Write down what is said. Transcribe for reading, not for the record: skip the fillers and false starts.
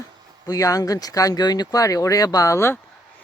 Bu yangın çıkan göynük var ya, oraya bağlı.